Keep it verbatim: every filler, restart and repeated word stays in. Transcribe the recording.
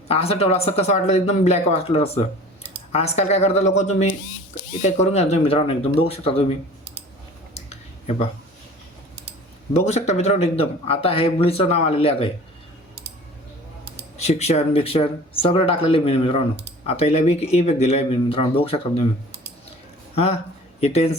असं ठेवलं असं कसं वाटलं, एकदम ब्लॅक वाटलं असं. आजकाल काय करता लोक, तुम्ही काय करून घ्या तुम्ही मित्रांनो, एकदम बघू शकता तुम्ही. हे पहा, बघू शकता मित्रांनो एकदम. आता हे मुलीचं नाव आलेलं आहे. आता हे शिक्षण बिक्षण सगळं टाकलेलं आहे मी मित्रांनो. आता हिला बी इफेक्ट दिला आहे मी मित्रांनो, बघू शकता तुम्ही. हां, हे.